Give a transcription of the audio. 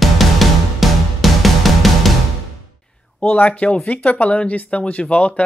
Olá, aqui é o Victor Palandi, estamos de volta.